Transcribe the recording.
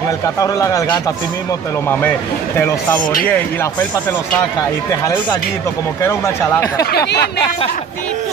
El catarro en la garganta, así mismo te lo mamé, te lo saboreé y la felpa te lo saca y te jalé el gallito como que era una chalaca. Dime si tú.